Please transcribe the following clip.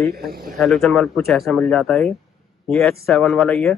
Halogen bulb कुछ ऐसा मिल जाता है। ये H7 वाला ही है।